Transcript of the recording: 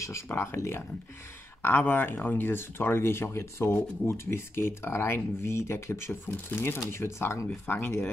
Sprache lernen. Aber in dieses Tutorial gehe ich auch jetzt so gut wie es geht rein, wie der Clipshift funktioniert. Und ich würde sagen, wir fangen direkt.